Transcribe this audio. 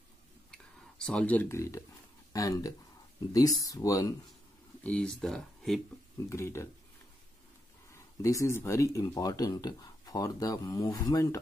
Shoulder girdle, and this one is the hip girdle. This is very important for the movement.